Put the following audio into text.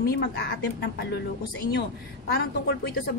May mag-a-attempt ng panluloko sa inyo. Parang tungkol po ito sa